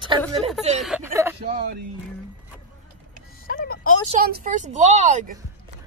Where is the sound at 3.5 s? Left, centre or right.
Left.